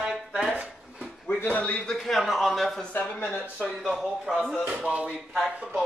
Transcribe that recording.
Like that. We're gonna leave the camera on there for 7 minutes, show you the whole process while we pack the bowl.